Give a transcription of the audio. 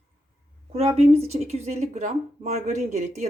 Kurabiyemiz için 250 gram margarin gerekli.